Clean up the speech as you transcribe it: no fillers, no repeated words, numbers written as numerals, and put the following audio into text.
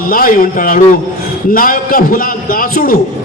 అల్లా ఏమంటాడు, నా యొక్క ఫులాన్ దాసుడు.